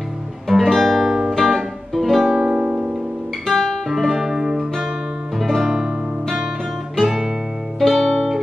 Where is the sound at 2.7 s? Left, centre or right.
Right.